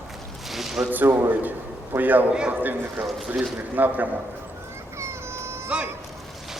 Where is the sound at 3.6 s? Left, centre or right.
Right.